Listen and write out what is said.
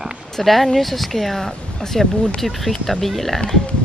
Så där nu så ska jag, alltså jag borde typ flytta bilen.